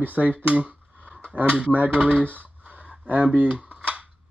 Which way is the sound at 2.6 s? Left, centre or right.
Right.